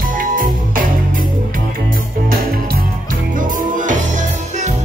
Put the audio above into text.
No one's got.